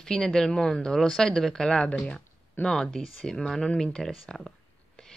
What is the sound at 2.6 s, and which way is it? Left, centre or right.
Speech, left.